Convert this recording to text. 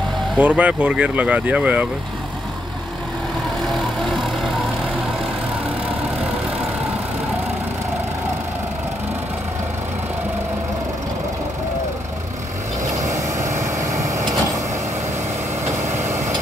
4x4 gear लगा दिया भाई अब।